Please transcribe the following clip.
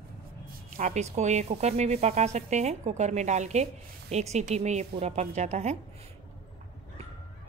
आप इसको ये कुकर में भी पका सकते हैं। कुकर में डाल के एक सीटी में ये पूरा पक जाता है।